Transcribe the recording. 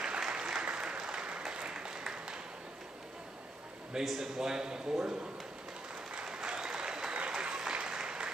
Mason Wyatt McCord.